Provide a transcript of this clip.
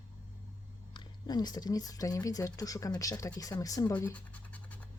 No niestety nic tutaj nie widzę. Tu szukamy trzech takich samych symboli.